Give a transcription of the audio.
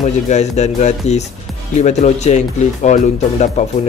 je guys dan gratis. Klik button loceng, klik all untuk mendapat phone.